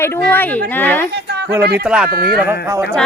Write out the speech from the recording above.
ด้วยนะ เพื่อเรามีตลาดตรงนี้เราก็เข้า